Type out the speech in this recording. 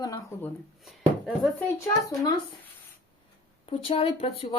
Вона холоне. За цей час у нас почали працювати.